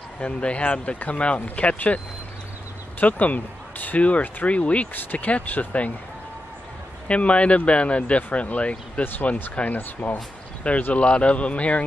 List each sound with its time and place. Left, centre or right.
0.2 s speech: left
3.0 s speech: left
7.1 s speech: left
9.0 s speech: left
10.8 s speech: left